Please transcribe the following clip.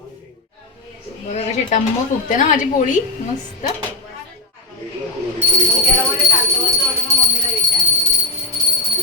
बघा कशी टम्म फुगते ना माझी पोळी, मस्त.